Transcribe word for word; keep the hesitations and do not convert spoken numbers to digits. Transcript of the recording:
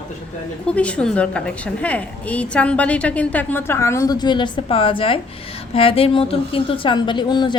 খুবই সুন্দর কালেকশন। হ্যাঁ, এই চাঁদবালিটা কিন্তু একমাত্র আনন্দ জুয়েলার্সে পাওয়া যায়। ভাইয়াদের মতন কিন্তু চাঁদবালি অন্য।